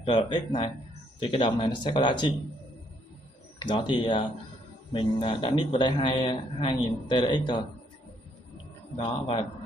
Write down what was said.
TRX này thì cái đồng này nó sẽ có giá trị. Đó thì mình đã list vào đây 2.000 TRX rồi. Đó, và.